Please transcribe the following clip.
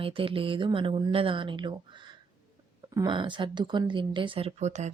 అయితే లేదు. మనకు ఉన్న దానిలో సర్దుకొని తింటే సరిపోతుంది.